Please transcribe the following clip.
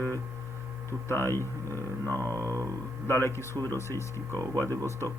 tutaj no, Daleki Wschód rosyjski, koło Władywostoku.